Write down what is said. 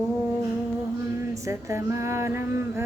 Om Shatamanam.